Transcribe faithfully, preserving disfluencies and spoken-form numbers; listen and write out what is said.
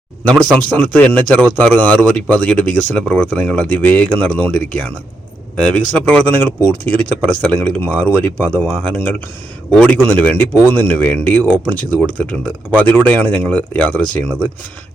നമ്മുടെ സംസ്ഥാനത്ത് N H അറുപത്താറ് ആറുവരിപ്പാതയുടെ വികസന പ്രവർത്തനങ്ങൾ അതിവേഗം നടന്നുകൊണ്ടിരിക്കുകയാണ്. ഏഹ് വികസന പ്രവർത്തനങ്ങൾ പൂർത്തീകരിച്ച പല സ്ഥലങ്ങളിലും ആറുവരിപ്പാത വാഹനങ്ങൾ ഓടിക്കുന്നതിന് വേണ്ടി, പോകുന്നതിന് വേണ്ടി ഓപ്പൺ ചെയ്ത് കൊടുത്തിട്ടുണ്ട്. അപ്പോൾ അതിലൂടെയാണ് ഞങ്ങൾ യാത്ര ചെയ്യുന്നത്.